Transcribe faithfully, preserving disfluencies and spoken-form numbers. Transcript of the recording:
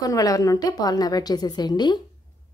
కొన్ని వాళ్ళు ఎవరైనా ఉంటే పాలను అవాయిడ్ చేసేసేయండి.